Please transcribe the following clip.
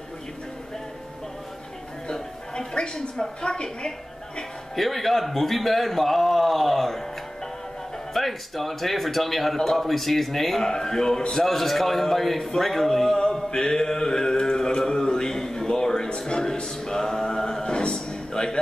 The vibrations in my pocket, man. Here we got Movie Man Mark. Thanks, Dante, for telling me how to properly say his name. Because I was just calling him by regularly. Billy Lawrence Christmas. You like that?